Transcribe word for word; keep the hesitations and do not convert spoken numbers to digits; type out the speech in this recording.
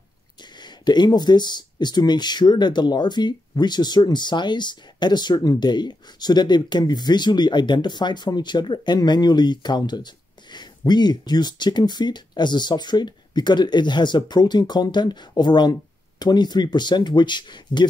The aim of this is to make sure that the larvae reach a certain size at a certain day so that they can be visually identified from each other and manually counted. We use chicken feed as a substrate because it has a protein content of around twenty-three percent, which gives